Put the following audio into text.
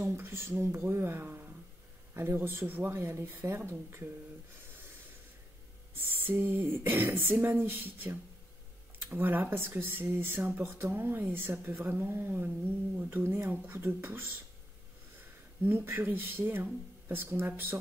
En plus nombreux à les recevoir et à les faire, donc c'est magnifique. Voilà, parce que c'est important et ça peut vraiment nous donner un coup de pouce, nous purifier, hein, parce qu'on absorbe.